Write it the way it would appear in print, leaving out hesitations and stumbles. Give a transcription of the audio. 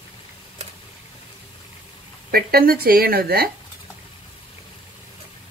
പെട്ടെന്ന് ചെയ്യണത്.